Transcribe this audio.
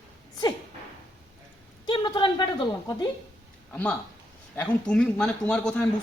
ছি, কেমনে তোর আমি পেটে ধরলাম কদি? আম্মা, এখন তুমি মানে তোমার কথা আমি।